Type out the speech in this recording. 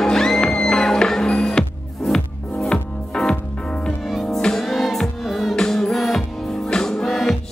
เธอเมื่อไร ต้องไป